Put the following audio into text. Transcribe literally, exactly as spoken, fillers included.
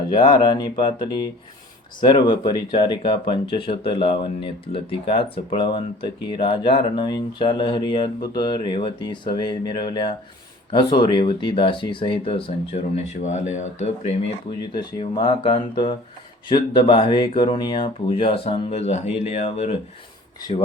राजा राणी पातली. सर्व परिचारिका पंचशत लावण्य लतिका चपळवंत की राजा रणवींच्या लहरी अद्भुत रेवती सवे मिरवल्या. असो रेवती दासी सहित संचरुण शिवालयात प्रेमे पूजित शिवमाकांत शुद्ध भावे करुणिया पूजा सांग जाहिल्यावर. शिवा.